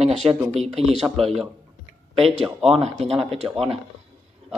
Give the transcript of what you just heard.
Nkag siab tus nqi pheej yig tshaj plaws yog 3 triệu 2 na, nyiaj Nyab Laj 3 triệu 2 na.